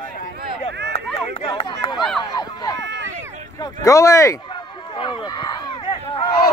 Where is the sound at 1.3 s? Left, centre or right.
Left.